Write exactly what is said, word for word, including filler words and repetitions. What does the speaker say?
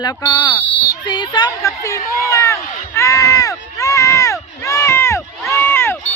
แล้วก็สีส้มกับสีม่วงอ้าวเร็วเร็วเร็ว